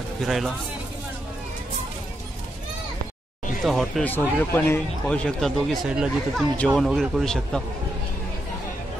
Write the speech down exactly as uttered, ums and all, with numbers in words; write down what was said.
फिरायला. इथं हॉटेल्स वगैरे पण आहे, पाहू शकता दोघी साईडला, जिथं तुम्ही जेवण वगैरे करू शकता.